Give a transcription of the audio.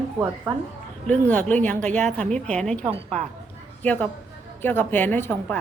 ปวดฟันหรือเหงือกหรือหยังก็อย่าถ้ามีแผลในช่องปาก เกี่ยวกับแผลในช่องปาก